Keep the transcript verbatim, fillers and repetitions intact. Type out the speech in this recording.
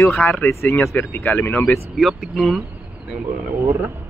A Reseñas Verticales. Mi nombre es Bioptic Moon. Tengo una gorra.